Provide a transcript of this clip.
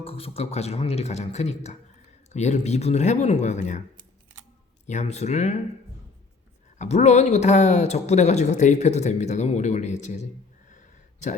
극소값 가질 확률이 가장 크니까. 그럼 얘를 미분을 해보는 거야, 그냥. 이 함수를. 아, 물론 이거 다 적분해가지고 대입해도 됩니다. 너무 오래 걸리겠지, 그지? 자,